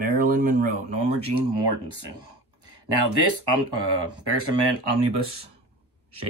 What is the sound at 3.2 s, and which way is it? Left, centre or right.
Speech, right.